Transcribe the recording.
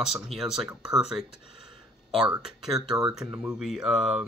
Awesome. He has like a perfect arc, character arc in the movie.